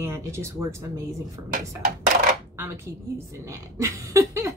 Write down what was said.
And it just works amazing for me. So I'm gonna keep using that.